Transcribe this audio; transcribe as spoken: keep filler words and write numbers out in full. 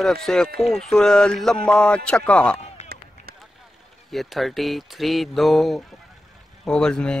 तरफ से खूबसूरत लंबा छक्का। ये थर्टी थ्री दो ओवर्स में।